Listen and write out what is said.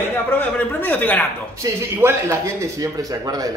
En promedio estoy ganando. Sí, igual la gente siempre se acuerda de la